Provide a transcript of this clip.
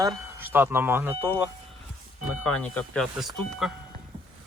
Штатна магнитола, механіка, п'ятиступка.